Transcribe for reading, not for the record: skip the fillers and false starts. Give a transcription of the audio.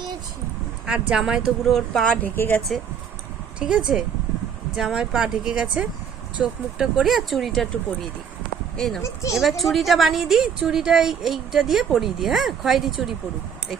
আর জামাই তো পুরো ওর পা ঢেকে গেছে, ঠিক আছে, জামাই পা ঢেকে গেছে। চোখ মুখটা করি আর চুড়িটা একটু পরিয়ে দিই। এই নাও, এবার চুড়িটা বানিয়ে দিই, চুড়িটা এইটা দিয়ে পরিয়ে দিই। হ্যাঁ, খয়েরি চুড়ি পরুক।